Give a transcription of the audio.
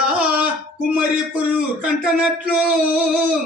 కుమ్మరి పురుగు కంటనట్లు.